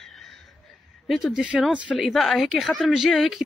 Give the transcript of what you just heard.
ريتو ال différence في الإضاءة هيك، خاطر من جهة هيك.